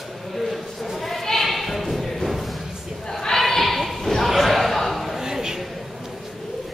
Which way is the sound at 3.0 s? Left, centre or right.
Centre.